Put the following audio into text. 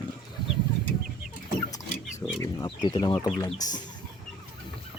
So yun yung update ng mga ka-vlogs.